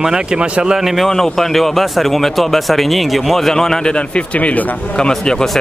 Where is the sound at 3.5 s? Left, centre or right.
Centre.